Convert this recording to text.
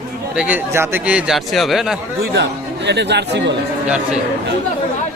এটা কি যাতে কি জার্সি হবে না? দুই দাঁত, এটা জার্সি বলে। জার্সি।